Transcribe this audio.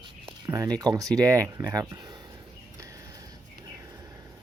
มาในกล่องสีแดงนะครับ